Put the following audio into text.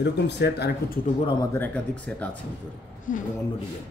এরকম সেট আর একটু ছোট বড় আমাদের একাধিক সেট আছে ভিতরে এবং অন্য ডিজাইন।